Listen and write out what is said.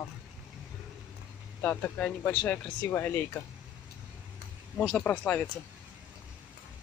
Да, такая небольшая красивая аллейка. Можно прославиться.